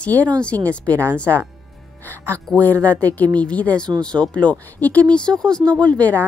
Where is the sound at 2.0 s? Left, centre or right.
Left.